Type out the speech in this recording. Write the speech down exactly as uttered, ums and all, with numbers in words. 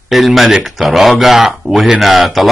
الملك تراجع، وهنا.